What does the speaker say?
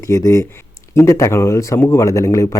இந்த தகவல்கள் சமூக வலைதளங்களில்.